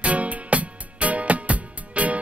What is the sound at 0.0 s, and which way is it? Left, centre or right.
Music, right.